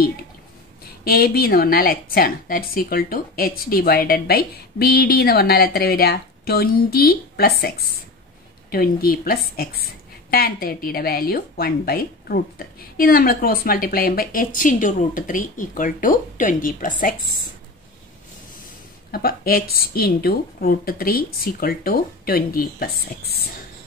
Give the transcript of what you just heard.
D. AB എന്ന് പറഞ്ഞാൽ H ആണ്. That's equal to h divided by BD എന്ന് പറഞ്ഞാൽ എത്ര വരിക? 20 plus x, 20 plus x. Tan 30യുടെ value 1 by root 3. ഇത് നമ്മൾ ക്രോസ് മൾട്ടിപ്ലൈ ചെയ്യുമ്പോൾ h into root 3 equal to 20 plus x. അപ്പോൾ h into root 3 equal to 20 plus x.